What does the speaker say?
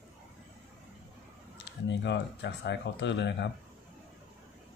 อันนี้ก็จากสายเคาน์เตอร์เลยนะครับ